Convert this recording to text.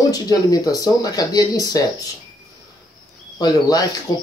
Fonte de alimentação na cadeia de insetos. Olha o like,